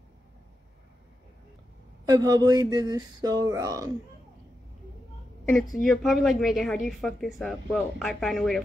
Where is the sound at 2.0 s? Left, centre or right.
Centre.